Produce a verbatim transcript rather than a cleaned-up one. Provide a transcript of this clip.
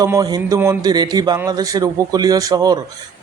হিন্দু মন্দির। এটি বাংলাদেশের উপকূলীয় শহর।